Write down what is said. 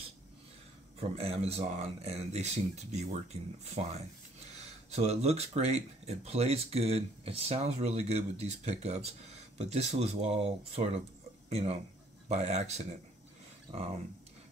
From Amazon, and they seem to be working fine. So it looks great, it plays good, it sounds really good with these pickups, but this was all sort of, you know, by accident.